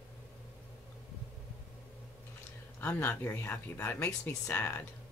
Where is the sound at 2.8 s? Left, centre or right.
Left.